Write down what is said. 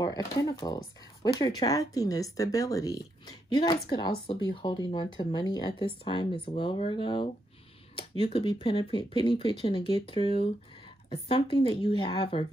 Four of Pentacles. What you're attracting is stability. You guys could also be holding on to money at this time as well, Virgo. You could be penny pinching to get through something that you have or